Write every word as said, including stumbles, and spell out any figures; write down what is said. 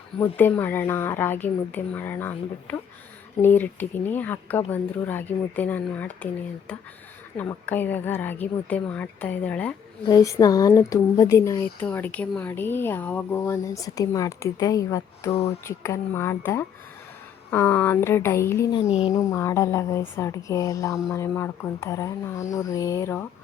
ಮುದ್ದೆ ಮಾಡೋಣ, ರಾಗಿ ಮುದ್ದೆ ಮಾಡೋಣ ಅಂದ್ಬಿಟ್ಟು ನೀರಿಟ್ಟಿದ್ದೀನಿ. ಅಕ್ಕ ಬಂದರು ರಾಗಿ ಮುದ್ದೆ ನಾನು ಮಾಡ್ತೀನಿ ಅಂತ. ನಮ್ಮಕ್ಕ ಇವಾಗ ರಾಗಿ ಮುದ್ದೆ ಮಾಡ್ತಾಯಿದ್ದಾಳೆ. ಗೈಸ್, ನಾನು ತುಂಬ ದಿನ ಆಯಿತು ಅಡುಗೆ ಮಾಡಿ, ಯಾವಾಗೋ ಒಂದೊಂದು ಸತಿ ಮಾಡ್ತಿದ್ದೆ. ಇವತ್ತು ಚಿಕನ್ ಮಾಡಿದೆ. ಅಂದರೆ ಡೈಲಿ ನಾನು ಏನೂ ಮಾಡಲ್ಲ ಗೈಸ್, ಅಡುಗೆ ಎಲ್ಲ ಅಮ್ಮನೇ ಮಾಡ್ಕೊತಾರೆ, ನಾನು ರೇರು.